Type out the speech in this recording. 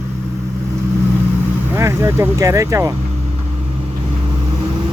มาเจ้าจมแก่ได้เจ้า